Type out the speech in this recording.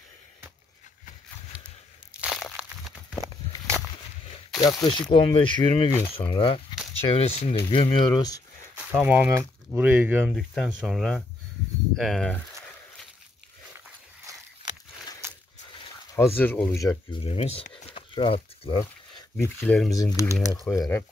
Yaklaşık 15-20 gün sonra çevresini de gömüyoruz. Tamamen burayı gömdükten sonra hazır olacak gübremiz. Rahatlıkla bitkilerimizin dibine koyarak.